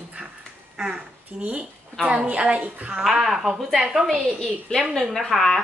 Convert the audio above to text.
ค่ะ ทีนี้คุณแจงมีอะไรอีกคะ ของครูแจงก็มีอีกเล่มหนึ่งนะคะ